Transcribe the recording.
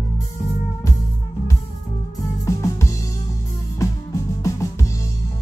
(no speech)